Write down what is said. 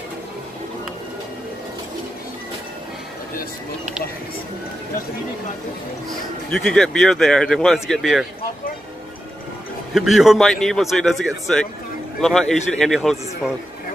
You can get beer there. They want us to get beer. Bjorn might need one so he doesn't get sick. I love how Asian Andy holds his phone.